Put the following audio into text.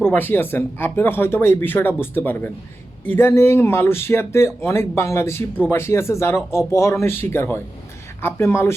প্রবাসী আছেন, আপনারা হয়তোবা এই বিষয়টা বুঝতে পারবেন। ইদানিং মালয়েশিয়াতে অনেক বাংলাদেশি প্রবাসী আছে যারা অপহরণের শিকার হয়। আপনি।